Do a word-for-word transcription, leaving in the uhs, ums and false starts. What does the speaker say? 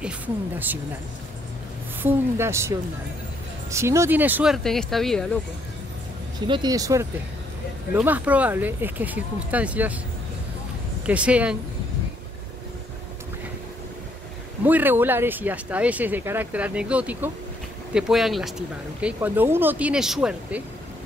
Es fundacional. Fundacional. Si no tienes suerte en esta vida, loco, si no tienes suerte, lo más probable es que circunstancias que sean muy regulares y hasta a veces de carácter anecdótico te puedan lastimar, ¿ok? Cuando uno tiene suerte,